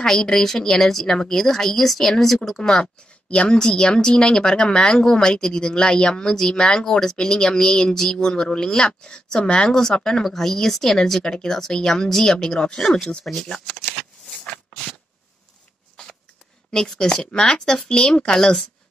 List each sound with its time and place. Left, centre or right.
0.0 s speech: centre
3.3 s speech: left
13.2 s speech: centre
13.9 s shuffling cards: centre
16.7 s speech: centre